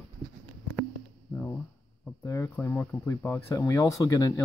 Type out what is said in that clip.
Now, up there, Claymore complete box set. And we also get an